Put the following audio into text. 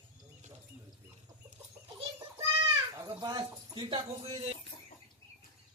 अगं बस, ती टाकू.